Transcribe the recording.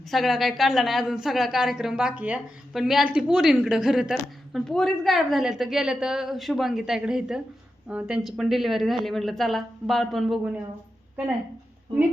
सगळा काही काढला नाही अजून, सगळा कार्यक्रम बाकी आहे. पण मी आलती पोरींकडं खरं तर, पण पोरीच गायब झाल्या. तर गेल्या तर शुभांगी ताईकडे इथं. त्यांची पण डिलिव्हरी झाली. म्हटलं चला बाळ पण बघून यावं का नाही मी.